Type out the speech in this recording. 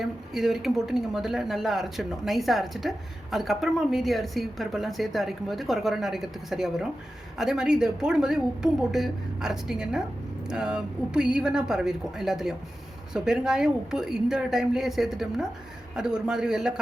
இது வரைக்கும் போட்டு நீங்கள் முதல்ல நல்லா அரைச்சிடணும். நைஸாக அரைச்சிட்டு அதுக்கப்புறமா மீதி அரிசி பருப்பெல்லாம் சேர்த்து அரைக்கும்போது கொர கொரன்னு அரைக்கிறதுக்கு சரியாக வரும். அதே மாதிரி இதை போடும்போதே உப்பும் போட்டு அரைச்சிட்டிங்கன்னா உப்பு ஈவனாக பரவி இருக்கும் எல்லாத்துலேயும். ஸோ பெருங்காயம் உப்பு இந்த டைம்லேயே சேர்த்துட்டோம்னா அது ஒரு மாதிரி எல்லாம்.